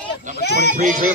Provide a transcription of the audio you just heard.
Number 23, Trey.